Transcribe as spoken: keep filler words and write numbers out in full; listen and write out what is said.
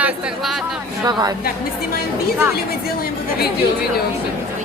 Так, ладно. Давай. Так, мы снимаем видео или мы делаем вот это? Видео, видео.